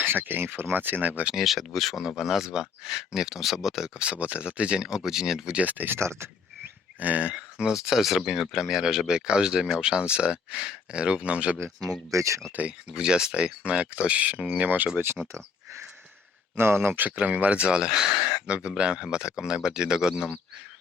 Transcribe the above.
Takie informacje najważniejsze, dwuczłonowa nazwa, nie w tą sobotę, tylko w sobotę za tydzień o godzinie 20 start. No też zrobimy premierę, żeby każdy miał szansę równą, żeby mógł być o tej 20. No jak ktoś nie może być, no to no przykro mi bardzo, ale no wybrałem chyba taką najbardziej dogodną.